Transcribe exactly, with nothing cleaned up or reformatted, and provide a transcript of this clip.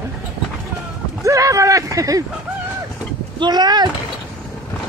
Dur amına koyayım. Dur lan.